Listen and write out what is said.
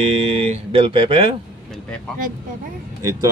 Bell pepper. Bell pepper. Red pepper. Ito.